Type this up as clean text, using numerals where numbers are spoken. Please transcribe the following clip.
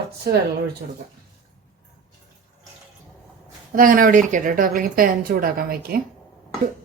കുറച്ച് വെള്ളം ഒഴിച്ചു കൊടുക്കാം. അതങ്ങനെ അവിടെ ഇരിക്കട്ടെ കേട്ടോ. അപ്പോഴേക്ക് പാൻ ചൂടാക്കാൻ വയ്ക്കും.